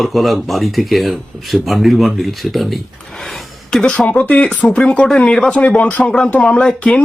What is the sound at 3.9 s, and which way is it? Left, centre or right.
Speech, left.